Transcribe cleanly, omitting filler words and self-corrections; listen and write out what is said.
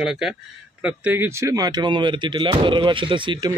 പ്രത്യേകിച്ച് മാറ്റമൊന്നും വരുത്തിയിട്ടില്ല. പിറകുവശത്തെ സീറ്റും.